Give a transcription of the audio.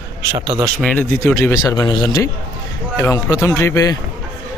7টা 10 minute দ্বিতীয় ট্রিপে ছাড়বে নৌযানটি এবং প্রথম ট্রিপে।